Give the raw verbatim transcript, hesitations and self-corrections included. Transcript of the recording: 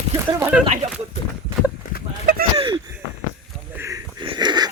ভালো light off করতে।